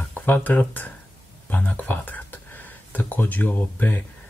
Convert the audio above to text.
Kvadrat pa na kvadrat. Takođe ovo b.